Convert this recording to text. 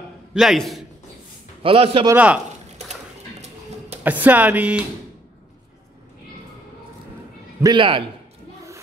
ليث. خلاص يا براء. الثاني بلال.